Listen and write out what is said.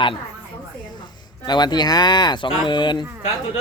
ท รางวัลที่ 5 20,000 สาธุ.